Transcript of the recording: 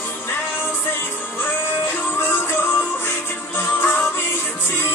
Now say the word, we'll go. I'll be your team.